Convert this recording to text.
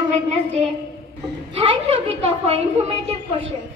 Wednesday. Thank you, Gita, for informative questions.